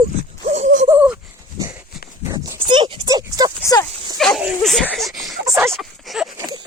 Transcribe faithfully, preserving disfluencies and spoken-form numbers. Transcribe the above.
Стій, стій, стоп, стоп. Саш, Саш.